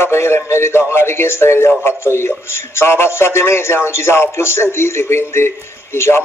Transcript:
Sapere in merito a una richiesta che gli avevo fatto io. Sono passati mesi e non ci siamo più sentiti, quindi diciamo.